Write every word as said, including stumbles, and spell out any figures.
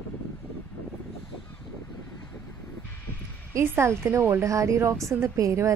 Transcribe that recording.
ഈ സ്ഥലത്തിന് old Harry rocks എന്ന് പേര്.